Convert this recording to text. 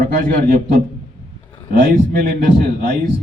Prakash గారు చెప్తున్నారు, rice mill industry, rice.